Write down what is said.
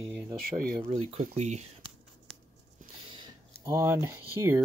And I'll show you really quickly on here.